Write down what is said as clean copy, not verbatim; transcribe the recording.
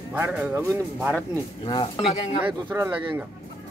अभी भारत नहीं। हाँ। नहीं, दूसरा लगेगा।